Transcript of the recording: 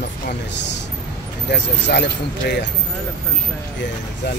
Of honors. And there's a xylophone player. Xylophone player. Yeah, xylophone.